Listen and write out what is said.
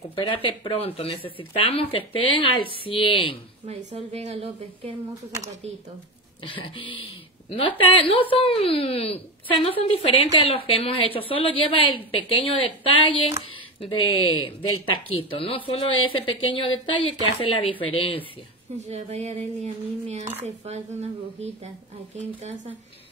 Recupérate pronto. Necesitamos que estén al 100. Marisol Vega López, qué hermoso zapatito. No son diferentes a los que hemos hecho. Solo lleva el pequeño detalle del taquito, ¿no? Solo ese pequeño detalle que hace la diferencia. Areli, a mí me hace falta unas brujitas aquí en casa.